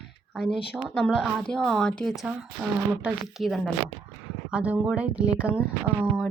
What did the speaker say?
അതിനുശേഷം നമ്മൾ ആദ്യം മാറ്റി വെച്ച മുട്ട ചിക്കിയതുണ്ടല്ലോ, അതും കൂടെ ഇതിലേക്കങ്ങ്.